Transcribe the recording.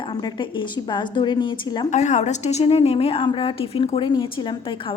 আমরা একটা AC bus ধরে নিয়েছিলাম। আর হাওড়া স্টেশনে নেমে আমরা টিফিন করে নিয়েছিলাম, তাই খাওয়া।